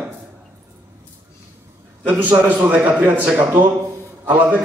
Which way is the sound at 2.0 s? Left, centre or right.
Right.